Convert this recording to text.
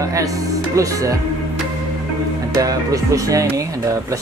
S plus ya. Ada plus-plusnya ini, ada plus.